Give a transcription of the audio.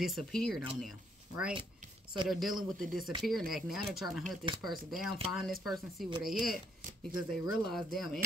Disappeared on them, right? So they're dealing with the disappearing act. Now they're trying to hunt this person down, find this person, see where they at, because they realize, damn,